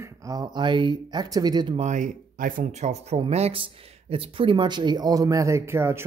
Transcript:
I activated my iPhone 12 Pro Max. It's pretty much a automatic.